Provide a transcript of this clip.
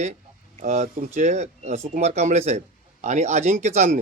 तुमचे सुकुमार कांबळे साहेब आणि अजिंक्य चांदणे.